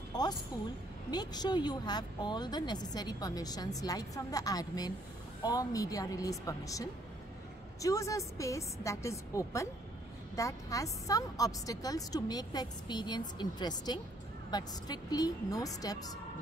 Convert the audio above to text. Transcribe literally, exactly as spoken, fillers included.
Or school, make sure you have all the necessary permissions like from the admin or media release permission. Choose a space that is open, that has some obstacles to make the experience interesting, but strictly no steps.